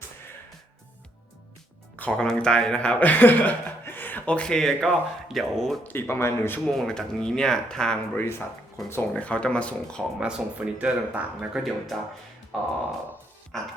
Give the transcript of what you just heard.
ขอกำลังใจนะครับ โอเคก็เดี๋ยวอีกประมาณ1ชั่วโมงหลังจากนี้เนี่ยทางบริษัทขนส่งเนี่ยเขาจะมาส่งของมาส่งเฟอร์นิเจอร์ต่างๆนะก็เดี๋ยวจะ อัด